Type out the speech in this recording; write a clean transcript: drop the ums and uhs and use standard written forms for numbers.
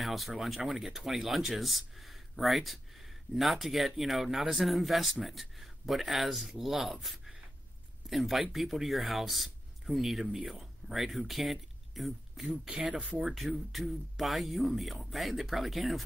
House for lunch. I want to get 20 lunches, right? Not to get, you know, not as an investment, but as love. Invite people to your house who need a meal, right? Who can't afford to buy you a meal. Hey, they probably can't afford.